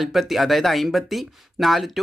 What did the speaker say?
അതായത് 54 ടു.